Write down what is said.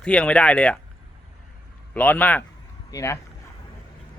เที่ยงไม่ได้เลยอะ ร้อนมาก นี่นะ